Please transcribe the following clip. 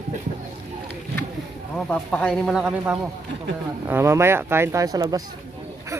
Oo, papakainin mo lang kami, pamo. Mamaya, kain tayo sa labas.